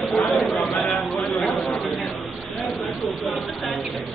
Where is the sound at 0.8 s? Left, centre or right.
Centre.